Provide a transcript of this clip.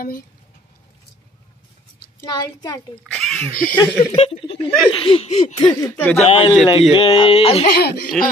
नाल चाटे। गजब बेइज्जती है।